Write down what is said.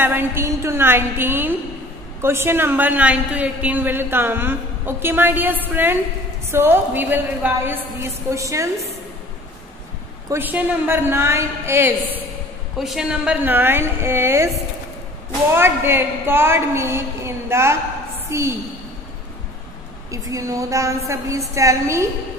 17 to 19. Question number 9 to 18 will come. Okay, my dear friend. So we will revise these questions. Question number 9 is, what did God make in the sea? If you know the answer, please tell me.